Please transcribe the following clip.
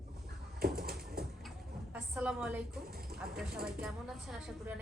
আসসালামু আলাইকুম, আপনারা সবাই কেমন আছেন? আশা করি অনেক।